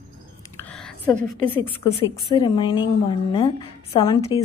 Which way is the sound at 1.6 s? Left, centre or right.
Centre.